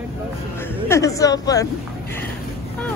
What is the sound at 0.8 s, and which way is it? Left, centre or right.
Speech, centre.